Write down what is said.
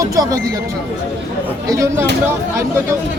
অগ্রাধিকার ছিল। এই জন্য আমরা আইনগত।